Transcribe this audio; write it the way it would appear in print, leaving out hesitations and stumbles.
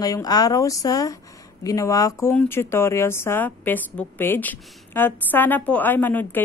Ngayong araw sa ginawa kong tutorial sa Facebook page. At sana po ay manood kayo.